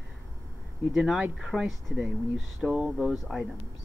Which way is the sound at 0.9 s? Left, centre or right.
Centre.